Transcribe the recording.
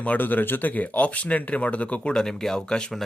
ಮಾಡೋದರ ಜೊತೆಗೆ option entry ಮಾಡೋದಕ್ಕೂ ಕೂಡ ನಿಮಗೆ ಅವಕಾಶವನ್ನ.